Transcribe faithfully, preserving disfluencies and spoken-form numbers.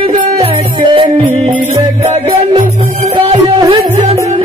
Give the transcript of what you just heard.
के नील गगन का यह।